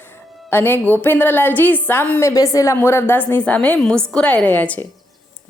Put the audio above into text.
અને ગોપેન્દ્રલાલજી સામે બેસેલા મોરારદાસની સામે મુસ્કુરાઈ રહ્યા છે.